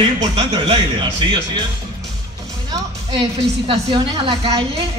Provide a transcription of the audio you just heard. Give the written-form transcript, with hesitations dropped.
Importante, ¿verdad, Ilia? Así es. Bueno, felicitaciones a la calle.